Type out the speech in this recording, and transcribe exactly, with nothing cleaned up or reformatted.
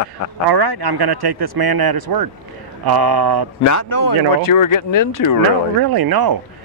All right, I'm going to take this man at his word. Uh, Not knowing you know, what you were getting into, really. No, really, no.